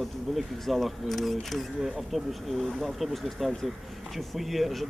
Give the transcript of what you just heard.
В великих залах, чи на автобусних станціях, чи в фоє ЖД.